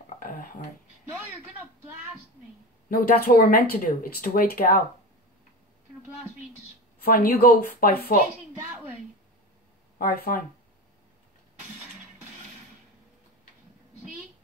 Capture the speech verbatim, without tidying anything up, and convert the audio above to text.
Uh, alright. No, you're gonna blast me. No, that's what we're meant to do. It's the way to get out. You're gonna blast me into... Fine, you go by foot. I'm facing that way. Alright, fine. See?